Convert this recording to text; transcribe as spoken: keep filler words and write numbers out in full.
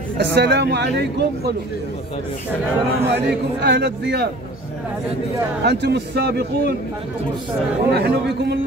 السلام عليكم، قولوا السلام عليكم أهل الديار، أنتم السابقون ونحن بكم.